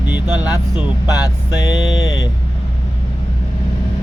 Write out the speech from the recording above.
ดีต้อนรับสู่ปากเซ